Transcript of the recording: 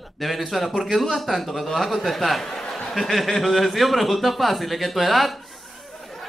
De Venezuela. ¿Por qué dudas tanto cuando vas a contestar? Han sido preguntas fáciles, que tu edad.